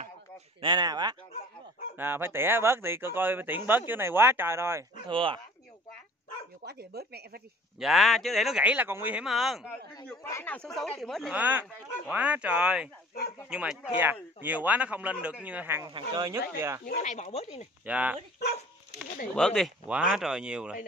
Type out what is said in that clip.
Nè nè bác. Nè, phải tỉa bớt thì coi coi tiễn bớt chứ này quá trời rồi, thừa. Nhiều quá. Nhiều quá thì bớt mẹ vứt đi. Dạ, chứ để nó gãy là còn nguy hiểm hơn. Cái nào xấu xấu thì bớt đi. Đó, quá trời. Nhưng mà kìa, nhiều quá nó không lên được như hàng hàng cơ nhất kìa. Những cái này bỏ bớt đi này. Dạ. Bớt đi, quá trời nhiều rồi.